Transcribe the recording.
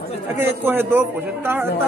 Aquele corredor, poxa, tá.